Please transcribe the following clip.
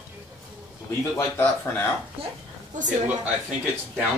Leave it like that for now. Yeah. We'll see what happens. I think it's down.